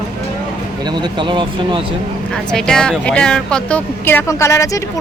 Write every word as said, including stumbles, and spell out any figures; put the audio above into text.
এটার মধ্যে কালার অপশনও আছে। আচ্ছা, এটা এটার কত কিরকম কালার আছে? এটা?